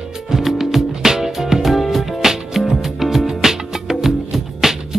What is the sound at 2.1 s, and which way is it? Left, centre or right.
Music, centre.